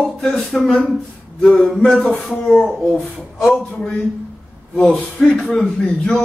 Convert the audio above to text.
Old Testament, the metaphor of adultery was frequently